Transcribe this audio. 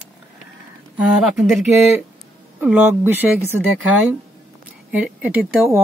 আর আপনাদেরকে লক বিষয়ে কিছু দেখাই। এটিতে।